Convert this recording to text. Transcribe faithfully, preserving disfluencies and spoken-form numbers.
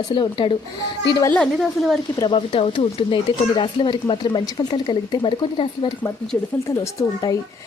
రాశిలో ఉంటాడు. దీనివల్ల అన్ని రాశుల వారికి ప్రభావితం అవుతూ ఉంటుంది. అయితే కొన్ని రాశుల వారికి మాత్రం మంచి ఫలితాలు కలిగితే మరికొన్ని రాశుల వారికి మాత్రం చెడు ఫలితాలు వస్తూ ఉంటాయి.